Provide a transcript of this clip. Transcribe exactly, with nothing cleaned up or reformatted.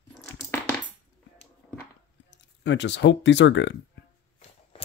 I just hope these are good.